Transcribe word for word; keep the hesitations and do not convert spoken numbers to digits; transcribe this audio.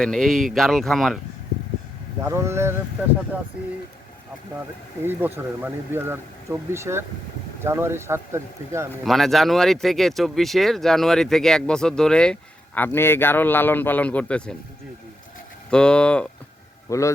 এই গারল খামার? গারলের পেশাতে আছি আপনার এই বছরের, মানে দুই হাজার চব্বিশের জানুয়ারি সাত তারিখ থেকে আমি। মানে জানুয়ারি থেকে, চব্বিশের জানুয়ারি থেকে এক বছর ধরে আপনি এই গারল লালন পালন করতেছেন। জি জি। তো হলো।